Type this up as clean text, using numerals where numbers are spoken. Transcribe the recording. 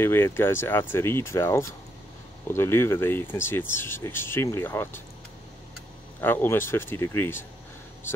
Where it goes out the reed valve or the louver there, you can see it's extremely hot, almost 50 degrees. So